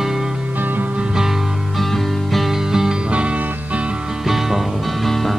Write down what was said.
Lost before.